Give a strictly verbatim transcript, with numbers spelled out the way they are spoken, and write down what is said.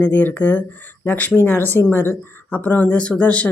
இருக்குது. லக்ஷ்மி நரசிம்மர், அப்புறம் வந்து சுதர்சன்.